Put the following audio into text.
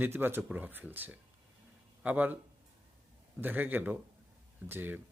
নেতিবাচক প্রভাব ফেলছে। আবার দেখা গেল যে